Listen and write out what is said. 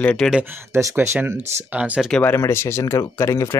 Related 10 question answer के बारे में डिस्कशन करेंगे।